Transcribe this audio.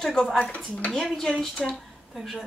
Czego w akcji nie widzieliście, także